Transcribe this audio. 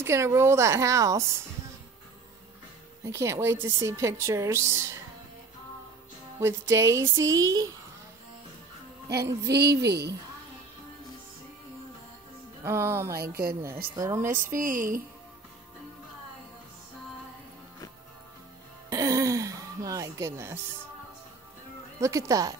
Gonna rule that house. I can't wait to see pictures with Daisy and Vivi. Oh my goodness, little Miss V. My goodness. Look at that.